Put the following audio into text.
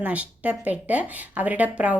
നഷ്ടപ്പെട്ട് അവരുടെ.